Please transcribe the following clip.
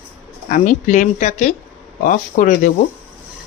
আমি ফ্লেমটাকে অফ করে দেব।